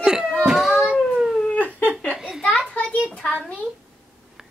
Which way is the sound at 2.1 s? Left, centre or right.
Centre.